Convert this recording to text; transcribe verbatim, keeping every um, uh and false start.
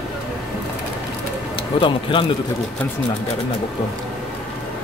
여기다 뭐 계란 넣어도 되고, 단순난 내가 맨날 먹던.